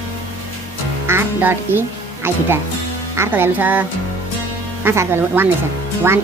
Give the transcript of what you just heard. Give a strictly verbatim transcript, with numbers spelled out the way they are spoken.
R dot E I theta. आरको value छ, कहाँ छ आरको भ्यालु? वान रहेछ, वान।